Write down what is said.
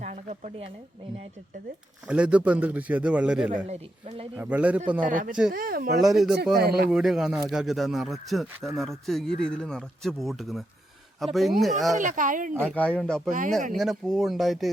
ചാണകപ്പൊടിയാണ് മെയിനായിട്ട് ഇട്ടത്. അല്ല, ഇതിപ്പോ എന്ത് കൃഷി? ഇത് വെള്ളരി അല്ലേ? വെള്ളരി. വെള്ളരി ഇപ്പൊ നിറച്ച്, വെള്ളരി ഇതിപ്പോ നമ്മളെ വീഡിയോ കാണുന്ന ആൾക്കാർക്ക് ഇതാ നിറച്ച് നിറച്ച് ഈ രീതിയിൽ നിറച്ച് പൂട്ടിക്കുന്നത്. അപ്പൊ ഇങ്ങ കായുണ്ട്. ആ കായുണ്ട്. അപ്പൊ ഇങ്ങനെ പൂവുണ്ടായിട്ട്.